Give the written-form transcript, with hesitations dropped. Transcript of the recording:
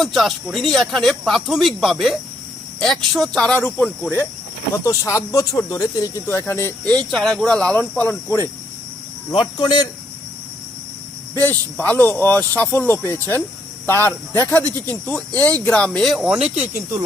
চাষ করে তিনি এখানে প্রাথমিকভাবে 100 চারা রোপণ করে গত 7 বছর ধরে তিনি কিন্তু এখানে এই চারাগুলা লালন পালন করে লটকনের বেশ ভালো সাফল্য পেয়েছেন। তার দেখা দেখি কিন্তু এই গ্রামে অনেকেই কিন্তু।